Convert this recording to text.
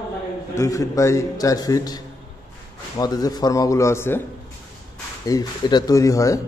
2 feet by 4 fit আমাদের যে ফর্মাগুলো আছে এটা তৈরি হয়।